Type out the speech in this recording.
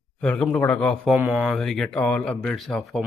Welcome to Kadaka Pharma, where you get all updates of pharma.